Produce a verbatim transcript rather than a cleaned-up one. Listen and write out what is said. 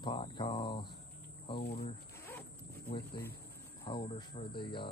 Pot call holder with the holders for the uh,